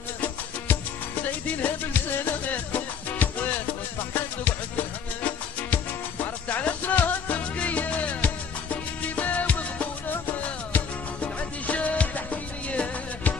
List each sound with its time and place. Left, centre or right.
1.2 s music: left
11.6 s music: left